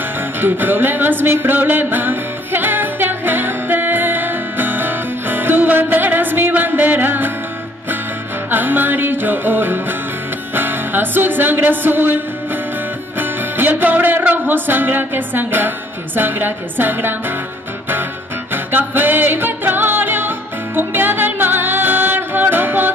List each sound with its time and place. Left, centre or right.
0.4 s music: right
8.5 s music: right
13.2 s music: right
18.5 s music: right